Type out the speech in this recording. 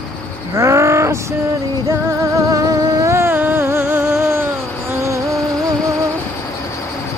那是你的。